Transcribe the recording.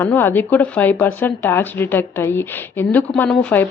అది కూడా 5% tax deduct అయ్యి. ఎందుకు మనము 5